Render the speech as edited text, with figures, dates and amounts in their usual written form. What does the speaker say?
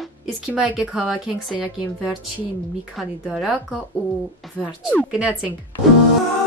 Իսկ հիմա եկեք հավաքենք սենյակին վերջին մի քանի դարակը ու վերջ։ Գնացինք։